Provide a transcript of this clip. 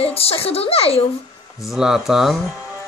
Trzech Rooneyów. Zlatan.